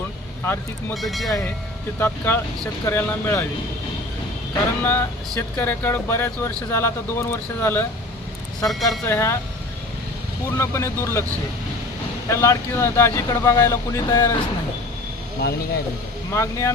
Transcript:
आर्थिक मदत जी आहे ती तात्काळ शेतकऱ्यांना मिळावी, कारण शेतकऱ्याकडं बऱ्याच वर्ष झालं, आता 2 वर्ष झालं सरकारचं ह्या पूर्णपणे दुर्लक्ष आहे. ह्या लाडकी दाजीकडे बघायला कुणी तयारच नाही. मागणी काय आहे तुमची? मागणी.